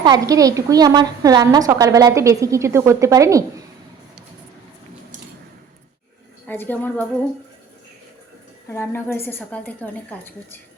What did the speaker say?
আজকের এইটুকুই আমার রান্না, সকালবেলাতে বেশি কিছু তো করতে পারিনি। আজকে আমার বাবু রান্নাঘরে এসে সকাল থেকে অনেক কাজ করছে।